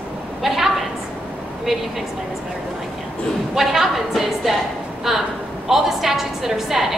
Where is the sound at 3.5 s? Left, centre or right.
Centre.